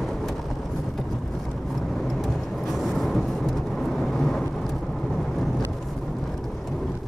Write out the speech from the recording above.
(no speech)